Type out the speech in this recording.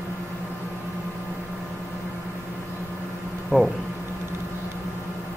Oh.